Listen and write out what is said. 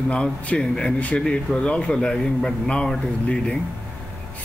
Now changed. Initially it was also lagging, but now it is leading.